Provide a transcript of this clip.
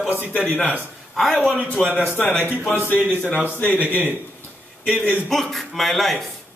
Deposited in us. I want you to understand, I keep on saying this and I'll say it again. In his book, My Life,